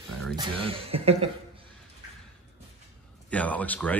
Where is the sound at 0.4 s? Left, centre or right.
Right.